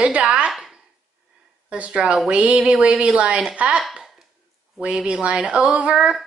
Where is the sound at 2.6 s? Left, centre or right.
Centre.